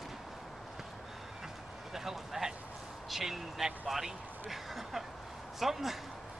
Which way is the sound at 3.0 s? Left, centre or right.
Centre.